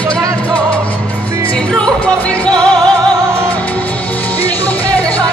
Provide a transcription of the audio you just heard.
Llanto, sin rumbo fijo. Y tú que.